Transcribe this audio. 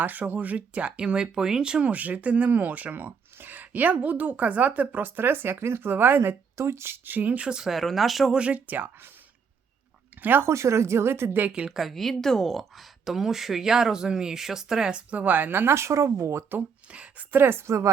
Нашого життя, і ми по-іншому жити не можемо. Я буду казати про стрес, як він впливає на ту чи іншу сферу нашого життя. Я хочу розділити декілька відео, тому що я розумію, що стрес впливає на нашу роботу, стрес впливає.